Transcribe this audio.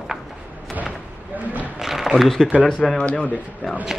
और जो इसके कलर्स रहने वाले हैं वो देख सकते हैं आप।